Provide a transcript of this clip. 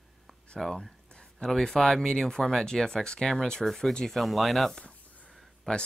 So that'll be 5 medium format GFX cameras for Fujifilm lineup by